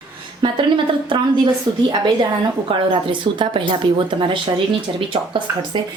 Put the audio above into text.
માત્ર ને માત્ર 3 દિવસ સુધી આ બે દાણાનો ઉકાળો રાત્રે સૂતા પહેલાં પીવો, તમારા શરીરની ચરબી ચોક્કસ ઘટશે.